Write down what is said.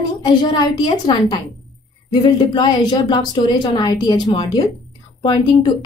Azure IoT Edge Runtime. We will deploy Azure Blob Storage on IoT Edge module, pointing to